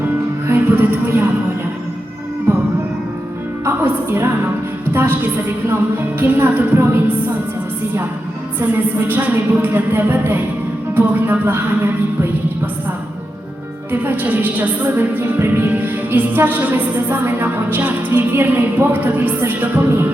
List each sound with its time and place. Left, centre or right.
0.4 s music: right
2.5 s music: right
5.6 s music: right
9.0 s music: right
13.9 s music: right